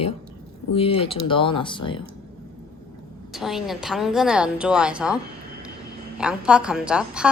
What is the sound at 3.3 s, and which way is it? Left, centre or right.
A woman's voice, centre.